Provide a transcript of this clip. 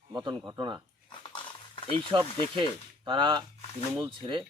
মতন ঘটনা, এইসব দেখে তারা তৃণমূল ছেড়ে।